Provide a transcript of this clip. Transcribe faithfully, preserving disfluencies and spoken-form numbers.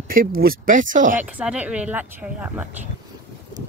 Pibb was better. Yeah, because I don't really like cherry that much.